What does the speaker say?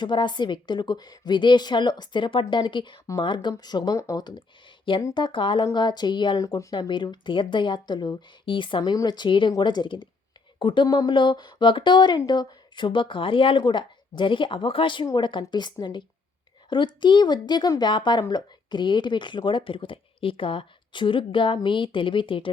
వృషభరాశి వ్యక్తులకు విదేశాల్లో స్థిరపడడానికి మార్గం సుగమం అవుతుంది. ఎంత కాలంగా చేయాలనుకుంటున్నా మీరు తీర్థయాత్రలు ఈ సమయంలో చేయడం కూడా జరిగింది. కుటుంబంలో ఒకటో రెండో శుభకార్యాలు కూడా జరిగే అవకాశం కూడా కనిపిస్తుందండి. వృత్తి, ఉద్యోగం, వ్యాపారంలో క్రియేటివిటీలు కూడా పెరుగుతాయి. ఇక చురుగ్గా మీ తెలివితేటలు.